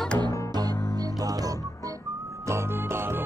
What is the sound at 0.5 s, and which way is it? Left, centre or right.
Music, right.